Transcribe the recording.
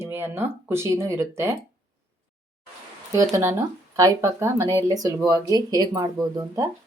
ಅನ್ನೋ ಖುಷಿನೂ ಇರುತ್ತೆ. ಇವತ್ತು ನಾನು ಕಾಯಿ ಪಾಕ ಮನೆಯಲ್ಲೇ ಸುಲಭವಾಗಿ ಹೇಗೆ ಮಾಡ್ಬೋದು ಅಂತ.